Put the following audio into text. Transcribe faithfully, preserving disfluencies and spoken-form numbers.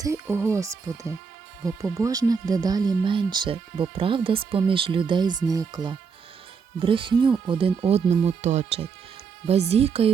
О Господи, бо побожних дедалі менше, бо правда з-поміж людей зникла. Брехню один одному точать, базікають.